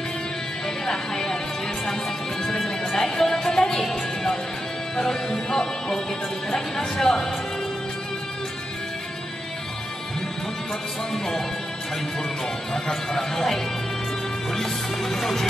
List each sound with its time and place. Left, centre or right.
0.8 s music: centre
2.4 s music: centre
6.5 s speech: centre
7.1 s music: centre
12.7 s music: centre